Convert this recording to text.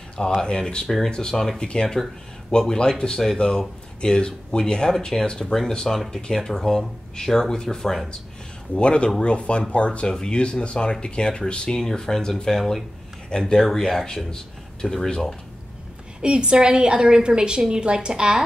And experience the sonic decanter. What we like to say, though, is when you have a chance to bring the sonic decanter home, share it with your friends. One of the real fun parts of using the sonic decanter is seeing your friends and family and their reactions to the result. Is there any other information you'd like to add?